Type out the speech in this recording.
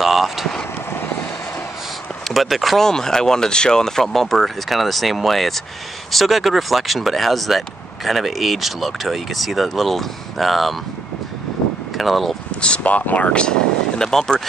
Soft. But the chrome I wanted to show on the front bumper is kind of the same way. It's still got good reflection, but it has that kind of aged look to it. You can see the little kind of little spot marks in the bumper.